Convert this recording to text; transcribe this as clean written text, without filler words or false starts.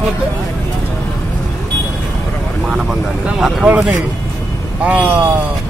మానభంగాలు వాళ్ళని.